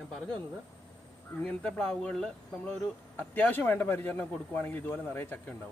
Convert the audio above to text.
ഞാൻ പറഞ്ഞു വന്നത്, ഇങ്ങനത്തെ പ്ലാവുകളിൽ നമ്മളൊരു അത്യാവശ്യം വേണ്ട പരിചരണം കൊടുക്കുവാണെങ്കിൽ ഇതുപോലെ നിറയെ ചക്ക ഉണ്ടാവും.